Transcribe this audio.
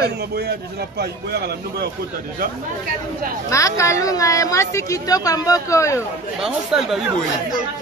Boya déjà na pai, boyaka na bino, boya kota déjà. Makalunga e mwasi kitoko ya mboka oyo. Bango sali babi boye.